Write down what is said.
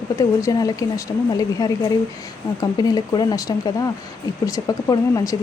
ఊరి జనాలకి నష్టము, మళ్ళీ విహారీ గారి కంపెనీలకు కూడా నష్టం కదా, ఇప్పుడు చెప్పకపోవడమే మంచిది.